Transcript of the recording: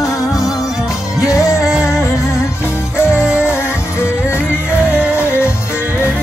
Yeah.